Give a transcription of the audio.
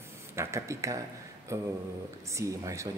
Nah, ketika si mahasiswa.